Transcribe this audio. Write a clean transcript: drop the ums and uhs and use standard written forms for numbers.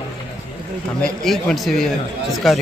हमें एक मिनट से भी इसका।